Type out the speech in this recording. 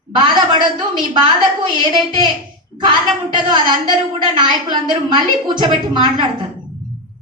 బాధపడొద్దు. మీ బాధకు ఏదైతే కారణం ఉంటుందో అది అందరూ కూడా నాయకులందరూ మళ్ళీ కూర్చోబెట్టి మాట్లాడతారు.